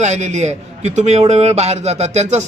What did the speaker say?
राहिलेली आहे की तुम्ही एवढा वेळ बाहेर जाता. त्यांचा.